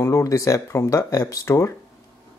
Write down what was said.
Download this app from the App Store.